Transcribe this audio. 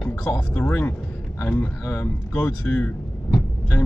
Can cut off the ring and go to James.